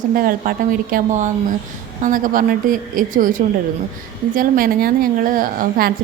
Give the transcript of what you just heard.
കളിപ്പാട്ടം മേടിക്കാൻ പോകാമെന്ന് എന്നൊക്കെ പറഞ്ഞിട്ട് ചോദിച്ചുകൊണ്ടിരുന്നു. എന്നുവെച്ചാൽ മെനഞ്ഞാന്ന് ഞങ്ങൾ ഫാൻസി.